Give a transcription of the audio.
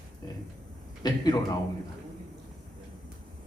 예, 백비로 나옵니다.